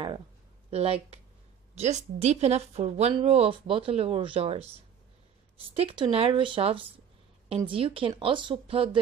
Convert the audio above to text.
Like just deep enough for one row of bottle or jars. Stick to narrow shelves, and you can also put